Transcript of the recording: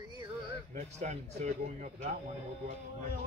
Next time, instead of going up that one, we'll go up the next.